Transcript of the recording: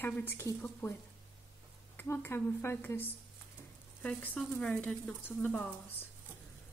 Camera to keep up with. Come on, camera, focus. Focus on the road and not on the bars.